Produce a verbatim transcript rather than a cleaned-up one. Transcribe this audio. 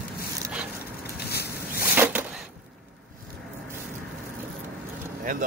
And the